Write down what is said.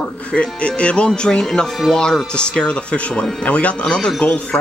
It won't drain enough water to scare the fish away. And we got another gold.